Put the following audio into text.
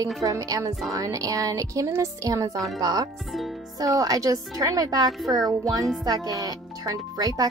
From Amazon, and it came in this Amazon box. So I just turned my back for 1 second, turned right back.